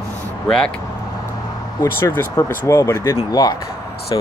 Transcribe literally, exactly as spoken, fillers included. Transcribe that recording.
rack, which served its purpose well, but it didn't lock. So